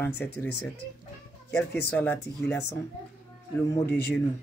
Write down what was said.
Cette recette, quelle que soit l'articulation, le mot de genou.